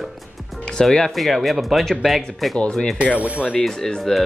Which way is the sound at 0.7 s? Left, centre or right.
Centre.